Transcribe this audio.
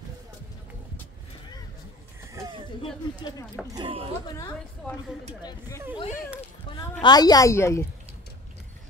आइए आइए आइए।